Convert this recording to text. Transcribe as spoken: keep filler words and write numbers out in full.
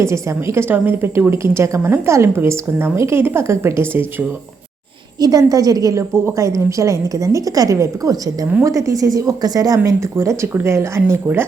వేసేసాము. ఇక స్టవ్ మీద పెట్టి ఉడికించాక మనం తాలింపు వేసుకుందాము. ఇక ఇది పక్కకు పెట్టేసేయచ్చు. ఇదంతా జరిగేలోపు ఒక ఐదు నిమిషాలు అయింది కదండి. ఇక కర్రీ వైపుకి వచ్చేద్దాము. మూత తీసేసి ఒక్కసారి ఆ మెంతి కూర, చిక్కుడుకాయలు అన్నీ కూడా.